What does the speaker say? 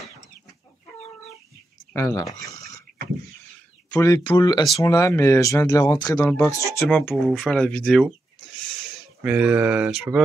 Alors, pour les poules, elles sont là, mais je viens de les rentrer dans le box justement pour vous faire la vidéo. Mais je peux pas.